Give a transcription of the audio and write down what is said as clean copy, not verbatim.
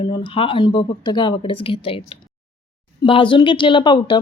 हा अनुभव फक्त गावाकडेच घेता येतो. भाजून घेतलेला पावटा.